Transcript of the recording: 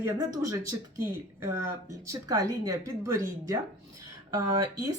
Є не дуже чітка лінія підборіддя. І